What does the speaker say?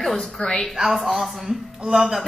It was great. That was awesome. I love that.